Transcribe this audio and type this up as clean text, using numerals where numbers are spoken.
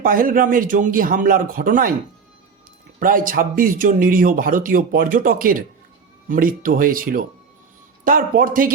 পাহেলগ্রামের জঙ্গি হামলার ঘটনায় প্রায় 26 জন নিরীহ ভারতীয় পর্যটকের মৃত্যু হয়েছিল। তারপর থেকে।